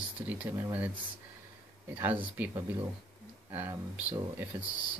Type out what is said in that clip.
to determine when it has paper below. So if it's